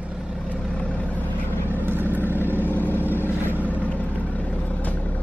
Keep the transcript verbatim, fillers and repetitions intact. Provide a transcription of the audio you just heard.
(no speech)